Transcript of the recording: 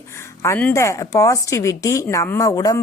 அந்த பாசிட்டிவிட்டி நம்ம உடம்பு.